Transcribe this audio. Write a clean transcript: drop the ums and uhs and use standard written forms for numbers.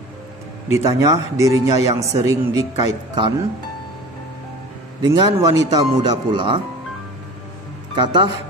Ditanya dirinya yang sering dikaitkan dengan wanita muda pula, kata